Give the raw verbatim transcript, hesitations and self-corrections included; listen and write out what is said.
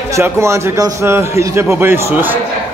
Și acum încercăm să îi ducem pe băieți sus.